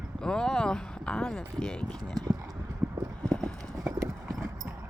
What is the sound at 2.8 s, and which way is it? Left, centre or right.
Clip-clop, centre.